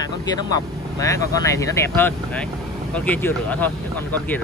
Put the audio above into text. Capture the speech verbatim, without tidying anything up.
Con kia nó mộc mà còn con này thì nó đẹp hơn. Đấy, con kia chưa rửa thôi, chứ con con kia.